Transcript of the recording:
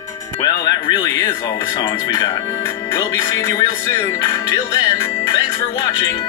Well, that really is all the songs we got. We'll be seeing you real soon. Till then, thanks for watching.